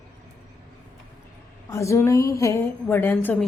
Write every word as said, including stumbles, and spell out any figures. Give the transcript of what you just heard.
अजूनही हे वड्यांचं.